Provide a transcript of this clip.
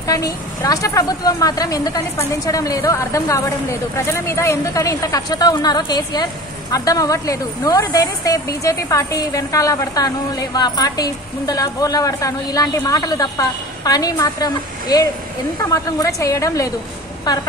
కానీ రాష్ట్ర ప్రభుత్వం మాత్రం ఎందుకని స్పందించడం లేదో అర్థం కావడం లేదు. ప్రజల మీద ఎందుకని ఇంత కక్షతో ఉన్నారో కేసీఆర్ అర్థం అవ్వట్లేదు. నోరు తెరిస్తే బీజేపీ పార్టీ వెనకాల పడతాను, పార్టీ ముందల బోర్ల పడతాను, ఇలాంటి మాటలు తప్ప పని మాత్రం ఎంత మాత్రం కూడా చేయడం లేదు.